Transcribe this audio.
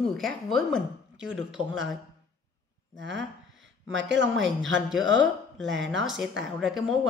Người khác với mình chưa được thuận lợi. Đó. Mà cái lông mày hình chữ ớ là nó sẽ tạo ra cái mối quan.